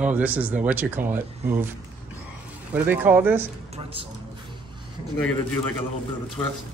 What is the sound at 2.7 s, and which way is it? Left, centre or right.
Speech, centre.